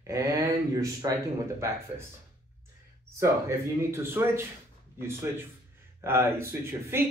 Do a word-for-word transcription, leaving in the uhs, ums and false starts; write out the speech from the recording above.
And you're striking with the back fist. So if you need to switch, you switch, uh, you switch your feet.